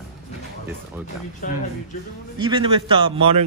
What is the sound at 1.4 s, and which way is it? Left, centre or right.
Speech, left.